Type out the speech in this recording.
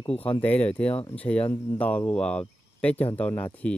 Kuj qhov ntev lawm thiab, ntshe yuav nto uas 30 ntau nas this.